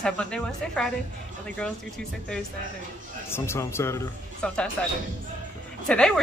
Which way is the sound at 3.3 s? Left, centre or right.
Centre.